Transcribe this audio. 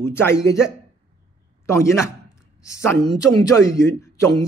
濟嘅啫。當然啦，慎終追遠，仲。